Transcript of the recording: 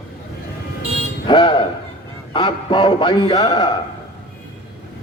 হ্যাঁ, হাত পাও ভাঙ্গা।